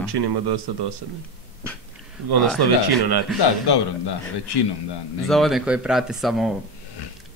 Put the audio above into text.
Činimo dosta dosadni. Odnosno većinu natjecanja. Da, dobro, da, većinom, da. Za one koji prate samo.